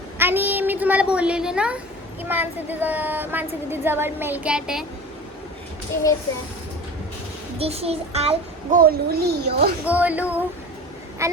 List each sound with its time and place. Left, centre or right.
0.2 s a woman's voice: centre
7.6 s a child's voice: right
9.8 s speech: centre